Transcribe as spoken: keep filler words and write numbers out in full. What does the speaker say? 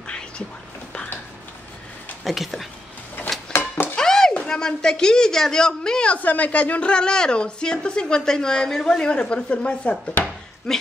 Ay, llegó el pan. Aquí está. ¡Ay! La mantequilla, Dios mío, se me cayó un ralero. ciento cincuenta y nueve mil bolívares, para ser más exacto.